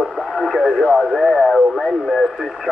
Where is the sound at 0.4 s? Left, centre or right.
Centre.